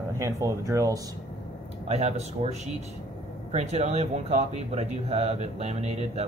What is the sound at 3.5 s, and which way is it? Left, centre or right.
Speech, right.